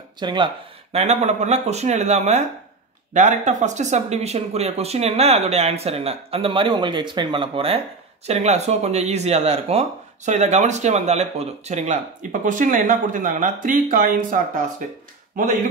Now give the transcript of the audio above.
சரிங்களா? நான் என்ன பண்ண போறேன்னா, கொஸ்டின் எழுதாமல் டேரெக்டாக ஃபஸ்ட்டு சப்டிவிஷனுக்குரிய கொஸ்டின் என்ன, அதோடைய ஆன்சர் என்ன, அந்த மாதிரி உங்களுக்கு எக்ஸ்பிளைன் பண்ண போகிறேன். சரிங்களா? ஸோ கொஞ்சம் ஈஸியாக தான் இருக்கும். ஸோ இதை கவனிச்சிட்டே வந்தாலே போதும். சரிங்களா? இப்போ கொஸ்டினில் என்ன கொடுத்துருந்தாங்கன்னா, 3 coins R tossed. முதல் இது.